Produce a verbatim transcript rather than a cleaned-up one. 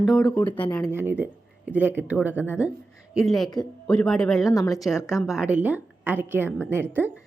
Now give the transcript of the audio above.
തണ്ടോട് കൂടി തന്നെയാണ് ഞാനിത് ഇതിലേക്ക് ഇട്ട് കൊടുക്കുന്നത്. ഇതിലേക്ക് ഒരുപാട് വെള്ളം നമ്മൾ ചേർക്കാൻ പാടില്ല അരയ്ക്കാൻ നേരത്ത്.